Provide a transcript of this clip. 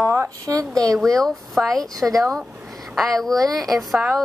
Caution, they will fight, so don't, I wouldn't if I